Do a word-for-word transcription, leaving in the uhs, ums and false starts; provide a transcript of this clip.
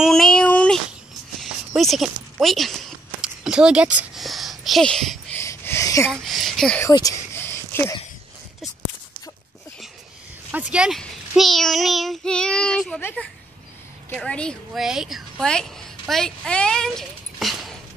Wait a second. Wait until it gets. Okay. Here. Here. Wait. Here. Just. Okay. Once again. Joshua Baker. Get ready. Wait. Wait. Wait. And.